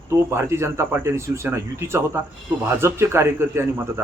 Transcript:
तो भारतीय जनता पार्टी आणि शिवसेना युतीचा होता. तो भाजपचे कार्यकर्ते आणि मतदार.